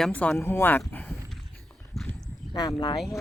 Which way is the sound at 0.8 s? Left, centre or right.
Centre.